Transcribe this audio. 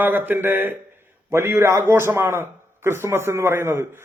വിഭാഗത്തിന്റെ വലിയൊരു ആഘോഷമാണ് ക്രിസ്മസ് എന്ന് പറയുന്നത്.